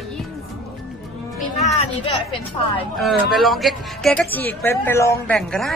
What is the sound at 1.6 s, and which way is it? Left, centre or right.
Speech, centre.